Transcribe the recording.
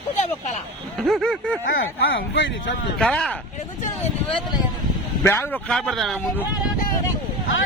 కదా బ్యాగులో కాయపడతా ముందు.